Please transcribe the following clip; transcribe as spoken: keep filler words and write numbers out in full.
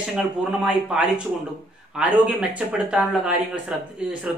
പൂർണ്ണമായി പാലിച്ചുകൊണ്ടും ആരോഗ്യം മെച്ചപ്പെടുത്താനുള്ള കാര്യങ്ങൾ ശ്രദ്ധ.